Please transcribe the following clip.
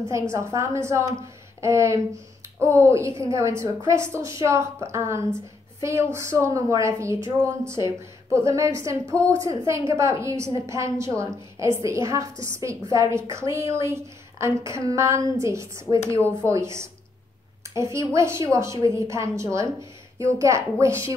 Things off Amazon, or you can go into a crystal shop and feel some and whatever you're drawn to. But the most important thing about using a pendulum is that you have to speak very clearly and command it with your voice. If you wishy-washy with your pendulum, you'll get wishy.